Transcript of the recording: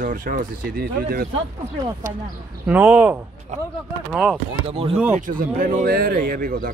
Završava se jedinicu i 9. Sad kupila sam ja. No. No. Onda možda priča za pre nove ere, jebi ga.